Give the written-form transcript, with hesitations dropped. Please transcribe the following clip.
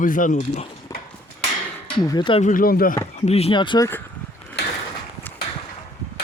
Za nudno. Mówię, tak wygląda bliźniaczek.